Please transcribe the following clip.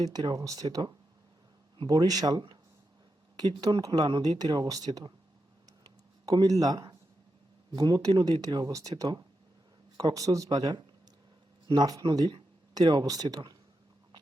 তীরে অবস্থিত। বরিশাল কীর্তনখোলা নদীর তীরে অবস্থিত। কুমিল্লা গোমতী নদীর তীরে অবস্থিত। কক্সবাজার নাফ নদীর তীরে অবস্থিত।